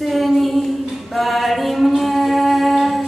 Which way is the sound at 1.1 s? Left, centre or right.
Centre.